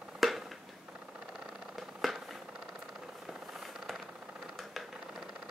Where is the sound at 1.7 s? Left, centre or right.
Centre.